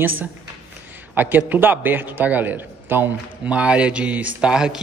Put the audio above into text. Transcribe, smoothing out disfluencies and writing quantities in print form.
Aqui é tudo aberto, tá, galera? Então, uma área de estar aqui.